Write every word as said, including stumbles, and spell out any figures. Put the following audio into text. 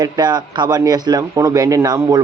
একটা খাবার নিয়ে আসলাম, কোনো ব্র্যান্ডের নাম বলবো।